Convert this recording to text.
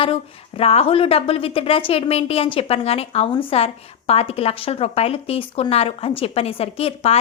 రాహుల్ డబ్బులు విత్డ్రా చేయడం ఏంటి అని చెప్పాను. కానీ అవును సార్, 25 లక్షల రూపాయలు తీసుకున్నారు అని చెప్పనేసరికి.